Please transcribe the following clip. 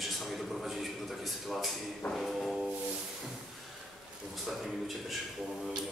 Że sami doprowadziliśmy do takiej sytuacji, bo w ostatniej minucie pierwszej połowy nie